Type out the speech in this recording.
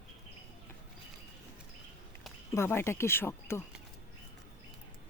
বাবা, এটা কি শক্ত।